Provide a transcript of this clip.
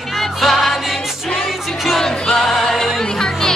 Finding streets you couldn't find.